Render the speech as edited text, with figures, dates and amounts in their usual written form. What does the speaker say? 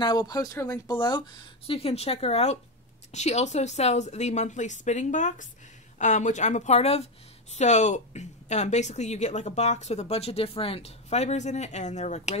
I will post her link below so you can check her out. She also sells the monthly spinning box, which I'm a part of. So basically you get like a box with a bunch of different fibers in it, and they're like ready.